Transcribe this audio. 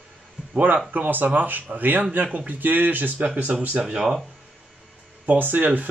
Voilà comment ça marche, rien de bien compliqué, j'espère que ça vous servira. Pensez à le faire.